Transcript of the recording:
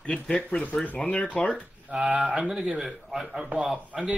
Good pick for the first one there, Clark. I'm going to give it, I'm